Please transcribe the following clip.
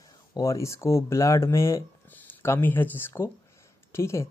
और इसको ब्लड में कमी है जिसको, ठीक है।